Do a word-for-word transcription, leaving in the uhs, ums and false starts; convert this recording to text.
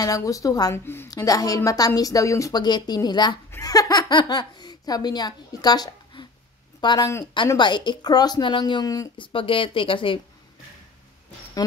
Nagustuhan dahil matamis daw yung spaghetti nila. Sabi niya, i-cash, parang ano ba, i- i-cross na lang yung spaghetti kasi.